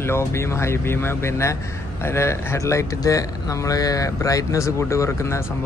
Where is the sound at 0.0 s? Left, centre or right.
Centre.